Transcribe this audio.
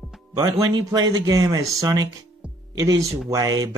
But when you play the game as Sonic, it is way